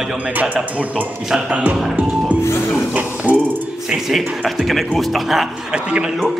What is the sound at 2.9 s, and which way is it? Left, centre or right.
Mechanisms, right.